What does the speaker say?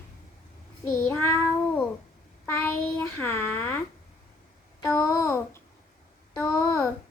สีเทา ไปหา โต โต